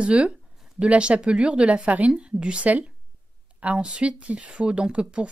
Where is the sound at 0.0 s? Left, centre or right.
Centre.